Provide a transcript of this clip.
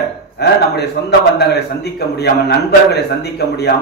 நம்முடைய சொந்த பந்தங்களை சந்திக்க முடியாமல், நண்பர்களை சந்திக்க முடியாமல்.